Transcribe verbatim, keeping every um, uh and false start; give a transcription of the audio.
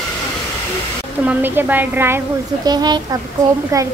तो मम्मी के बाल ड्राई हो चुके हैं, अब कोम कर।